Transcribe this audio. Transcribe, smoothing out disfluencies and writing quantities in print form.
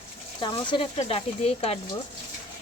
চামচের একটা ডাঁটি দিয়েই কাটবো।